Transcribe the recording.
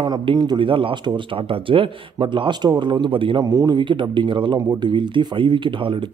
அப்படின்னு சொல்லி தான் last over start ஆச்சு. பட் லாஸ்ட் ஓவரில் வந்து பார்த்தீங்கன்னா 3 விக்கெட் அப்படிங்கிறதெல்லாம் போட்டு வீழ்த்தி 5 விக்கெட் ஹால் எடுத்து.